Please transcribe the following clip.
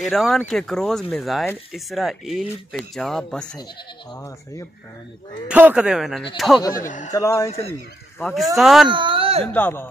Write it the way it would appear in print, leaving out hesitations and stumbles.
Iran के cruise missile Israel पे जा बसे। हाँ, सही है। ठोक दे इन्होंने, ठोक दे। चलो आए चलिए। पाकिस्तान जिंदाबाद।